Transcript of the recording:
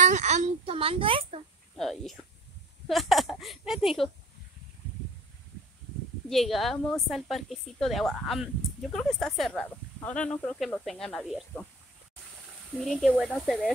Tomando esto. Ay, hijo. Vete, hijo. Llegamos al parquecito de agua. Yo creo que está cerrado. Ahora no creo que lo tengan abierto. Miren qué bueno se ve.